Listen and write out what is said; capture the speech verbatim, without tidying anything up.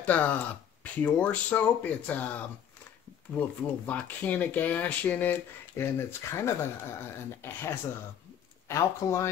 Uh, pure soap. It's um, with a little volcanic ash in it, and it's kind of a, a, an, it has a alkaline.